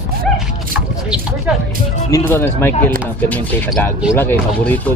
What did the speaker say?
Nindot na si Michael na permente Tagagula kay paborito.